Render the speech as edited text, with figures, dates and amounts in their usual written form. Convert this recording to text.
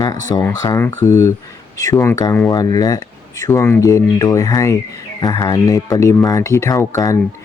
ละสองครั้ง คือ ช่วงกลางวันและช่วงเย็นโดยให้อาหารในปริมาณที่เท่ากัน